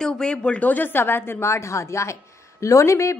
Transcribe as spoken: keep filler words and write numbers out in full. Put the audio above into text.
हुए बुलडोजर से अवैध निर्माण ढहा दिया है। लोनी में।